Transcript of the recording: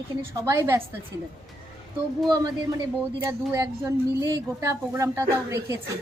এখানে সবাই ব্যস্ত ছিল, তবুও আমাদের মানে বৌদিরা দু একজন মিলে গোটা প্রোগ্রামটা তাও রেখেছে।